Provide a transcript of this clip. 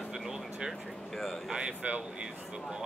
The Northern Territory. Yeah. AFL is the